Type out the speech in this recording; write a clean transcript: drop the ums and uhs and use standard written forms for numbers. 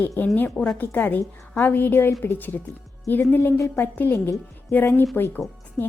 എന്നെ ഉറക്കിക്കാതെ ആ വീഡിയോയിൽ പിടിച്ചിരുത്തി. ഇരുന്നില്ലെങ്കിൽ പറ്റില്ലെങ്കിൽ ഇറങ്ങിപ്പോയിക്കോ.